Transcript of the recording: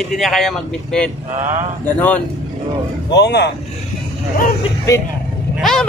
Hindi niya kaya magbitbit. Ah. Ganon. Oo nga. Bitbit. Ah,